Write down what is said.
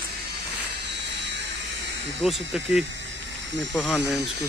Досить таки непогано, я вам скажу.